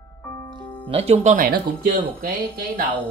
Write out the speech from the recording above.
Nói chung con này nó cũng chơi một cái đầu.